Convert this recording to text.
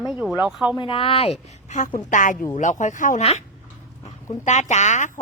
ไม่อยู่เราเข้าไม่ได้ ถ้าคุณตาอยู่เราค่อยเข้านะ คุณตาจ๋าข